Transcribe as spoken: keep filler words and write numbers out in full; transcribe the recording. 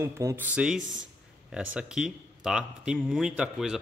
um ponto seis, essa aqui, tá? Tem muita coisa.